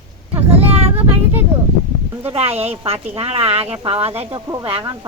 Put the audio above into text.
সকলে আগে পাশে থেকো। বন্ধুরা, এই পাতি ঘাড়া আগে পাওয়া যায় তো খুব, এখন।